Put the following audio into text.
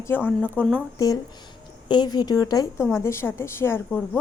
অন্য কোনো তেল, এই ভিডিওটাই তোমাদের সাথে শেয়ার করব।